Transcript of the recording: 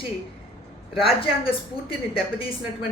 రాజ్యాంగ స్ఫూర్తిని దెబ్బతీసినటువంటి.